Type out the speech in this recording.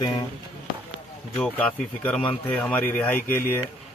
हैं जो काफ़ी फिक्रमंद थे हमारी रिहाई के लिए।